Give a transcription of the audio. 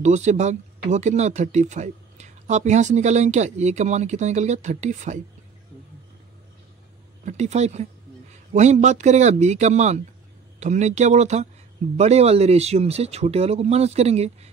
2 से भाग, तो वह कितना 35। आप यहाँ से निकालेंगे क्या, ए का मान कितना निकल गया 35, 35 है। वहीं बात करेगा बी का मान, तो हमने क्या बोला था, बड़े वाले रेशियो में से छोटे वालों को माइनस करेंगे।